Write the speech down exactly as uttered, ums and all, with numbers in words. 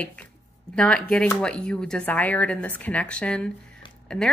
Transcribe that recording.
Like not getting what you desired in this connection. And they're